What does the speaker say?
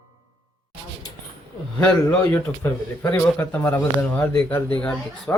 Hello YouTube family, ફરી વખત તમારા બધાનું હાર્દિક હાર્દિક હાર્દિક સ્વાગત.